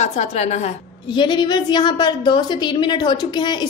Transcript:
साथ साथ रहना है। ये ले व्यूअर्स, यहाँ पर 2 से 3 मिनट हो चुके हैं।